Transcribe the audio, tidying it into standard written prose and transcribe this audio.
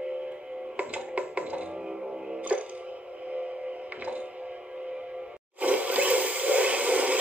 (no speech)